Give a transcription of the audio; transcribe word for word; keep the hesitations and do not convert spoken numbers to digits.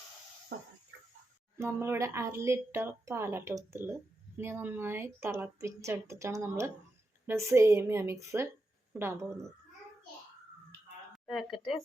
നമ്മളിവിടെ അര ലിറ്റർ പാലാട്ടെടുത്തുള്ളത്. ഇനി നന്നായി തിളപ്പിച്ചെടുത്തിട്ടാണ് നമ്മൾ സേമിയ മിക്സ് ഇടാൻ പോകുന്നത്. പാക്കറ്റ്.